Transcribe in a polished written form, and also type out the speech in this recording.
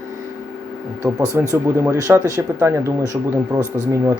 То по свинцю будемо рішати ще питання. Думаю, що будемо просто змінювати.